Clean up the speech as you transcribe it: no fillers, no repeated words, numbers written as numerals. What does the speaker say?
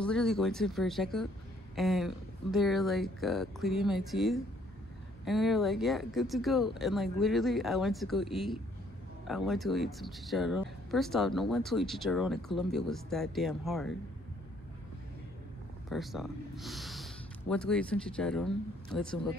Literally going to for a checkup, and they're like cleaning my teeth, and they're like, yeah, good to go. And like literally I went to go eat some chicharrón. First off, no one told you chicharrón in Colombia was that damn hard. First off, went to go eat some chicharrón with some.